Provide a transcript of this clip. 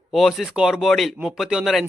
Aussies score ബോർഡിൽ 31 runs.